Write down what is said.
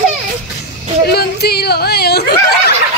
Luôn gì lỗi.